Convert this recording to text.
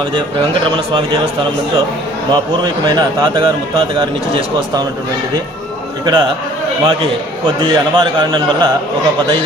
వెంకటరమణ స్వామి దేవస్థానం నందు మా పూర్వీకమైన తాతగారు ముత్తాతగారి నుంచి చేసుకొస్తా ఉన్నటువంటిది. ఇక్కడ మాకి కొద్ది అనివార్య కారణం వల్ల ఒక 15